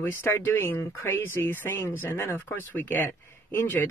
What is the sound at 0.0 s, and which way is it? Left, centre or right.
Speech, left.